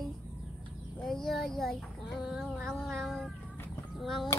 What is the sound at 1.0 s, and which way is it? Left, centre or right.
Speech, centre.